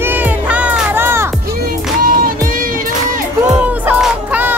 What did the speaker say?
하라! 김건희를 구속하라!